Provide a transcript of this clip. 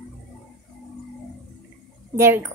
There we go.